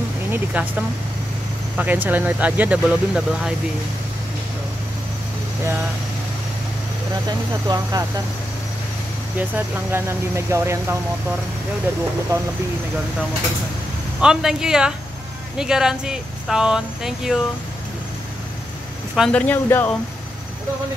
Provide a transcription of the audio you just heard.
Ini di custom pakein solenoid aja, double low beam, double high beam gitu. Ya, ternyata ini satu angkatan. Biasa langganan di Mega Oriental Motor. Dia udah 20 tahun lebih Mega Oriental Motor di sana. Om, thank you ya. Ini garansi setahun. Thank you. Expandernya udah, Om.